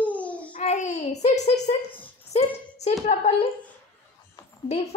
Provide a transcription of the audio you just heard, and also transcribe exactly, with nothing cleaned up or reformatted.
I sit sit sit sit sit properly. D.